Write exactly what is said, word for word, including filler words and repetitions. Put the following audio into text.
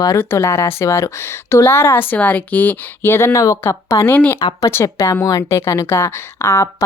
వారు తులారాశి వారు. తులారాశి వారికి ఏదన్నా ఒక పనిని అప్పచెప్పాము అంటే కనుక ఆ.